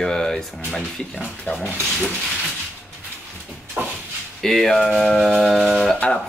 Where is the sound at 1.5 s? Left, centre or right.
Left.